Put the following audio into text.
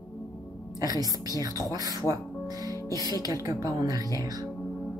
Respire 3 fois et fais quelques pas en arrière.